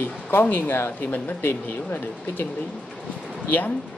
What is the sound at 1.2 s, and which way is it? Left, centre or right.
Speech, left.